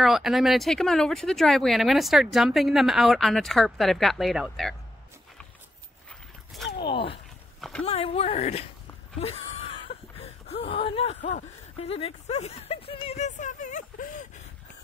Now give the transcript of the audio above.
And I'm going to take them on over to the driveway and I'm going to start dumping them out on a tarp that I've got laid out there. Oh, my word. Oh no, I didn't expect it to be this heavy.